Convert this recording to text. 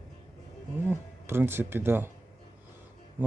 Ну, в принципі, да.